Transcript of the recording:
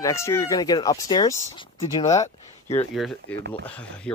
Next year, you're going to get an upstairs. Did you know that? Your